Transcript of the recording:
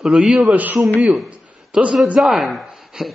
ולא יהיה בה שום מיעוט, דאס וועט זיין.